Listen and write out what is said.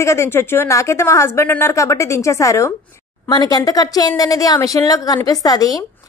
దించొచ్చు. నాకైతే మా హస్బెండ్ ఉన్నారు కాబట్టి దించేశారు. మనకి ఎంత ఖర్చు అయింది అనేది ఆ మిషన్లో కనిపిస్తుంది.